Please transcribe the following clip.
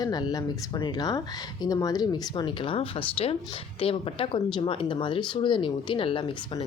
நல்லா மிக்ஸ் பண்ணிடலாம். இந்த மாதிரி மிக்ஸ் பண்ணிக்கலாம். ஃபஸ்ட்டு தேவைப்பட்டால் கொஞ்சமாக இந்த மாதிரி சுடுதண்ணி ஊற்றி நல்லா மிக்ஸ் பண்ணுங்கள்.